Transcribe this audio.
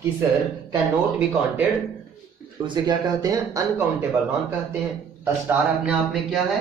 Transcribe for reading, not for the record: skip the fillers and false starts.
कि sir can not be counted, उसे क्या कहते हैं? अनकाउंटेबल नाउन कहते हैं। स्टार अपने आप में क्या है?